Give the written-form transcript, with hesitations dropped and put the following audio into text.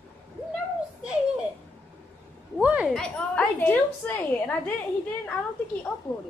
You never say it. What? I do say it, and I didn't. He didn't. I don't think he uploaded.